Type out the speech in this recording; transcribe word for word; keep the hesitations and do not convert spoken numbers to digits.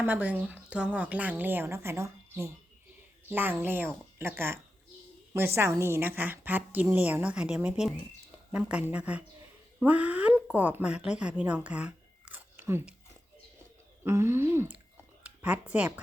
มาเบิงถั่วงอกล้างแล้วเนาะค่ะเนาะนี่ ล้างแล้วแล้วก็ มื้อเช้านี้นะคะ ผัดกินแล้วเนาะค่ะเดี๋ยวแม่เพ็ญน้ำกันนะคะ หวานกรอบมากเลยค่ะ พี่น้องค่ะ อืม อืม ผัดแซ่บ.